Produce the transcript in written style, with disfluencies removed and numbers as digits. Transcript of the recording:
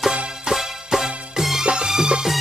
(no speech)